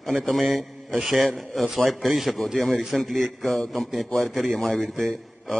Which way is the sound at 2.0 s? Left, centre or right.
Centre.